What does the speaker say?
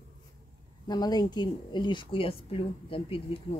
На маленькім ліжку я сплю, там під вікном.